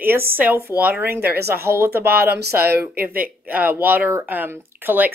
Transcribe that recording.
Is self-watering. There is a hole at the bottom, so if it water collects